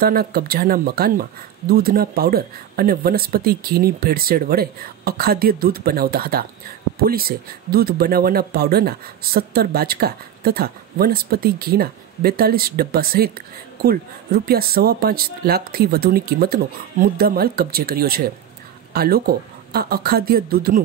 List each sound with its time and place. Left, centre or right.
0.0 s speech: right